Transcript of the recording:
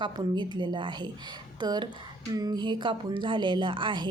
कापून घेतलेलं आहे. तर हे कापून झालेलं आहे.